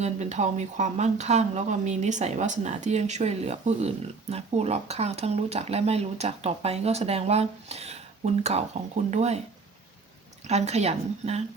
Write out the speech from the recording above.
งินเป็นทองมีความมั่งคั่ง แล้วก็มีนิสัยวาสนาที่ยังช่วยเหลือผู้อื่นนะผู้รอบข้างทั้งรู้จักและไม่รู้จักต่อไปก็แสดงว่า บุญเก่าของคุณด้วย การขยันนะ